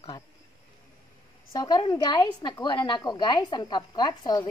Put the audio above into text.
Cut. So karon guys, nakuha na nako guys ang top cut. So